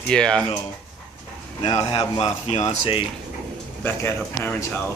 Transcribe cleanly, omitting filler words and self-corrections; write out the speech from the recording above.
Yeah. You know, now I have my fiance back at her parents' house.